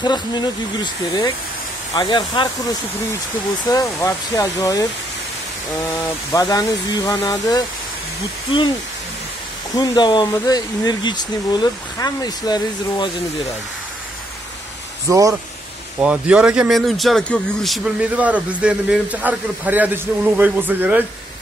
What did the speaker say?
40 minut yugurish kerak. Agar har kuni shu привычка bo'lsa, вообще ajoyib, badaningiz uyg'onadi, butun kun davomida энергичный bo'lib, hamma ishlaringiz rivojini beradi. Zo'r. Diyor aka meni unchalik ko'p yugurishni bilmaydi baribir. Bizda endi menimcha har kuni порядочный Ulug'bek bo'lsa kerak.